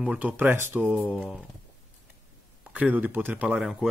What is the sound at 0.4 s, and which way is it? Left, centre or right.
Speech, right.